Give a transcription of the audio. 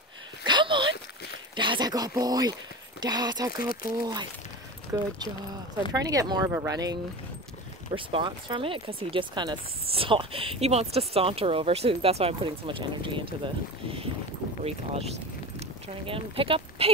Come on. That's a good boy. That's a good boy. Good job. So I'm trying to get more of a running response from it because he just kind of he wants to saunter over. So that's why I'm putting so much energy into the recall. Just trying to get him to pick up pace.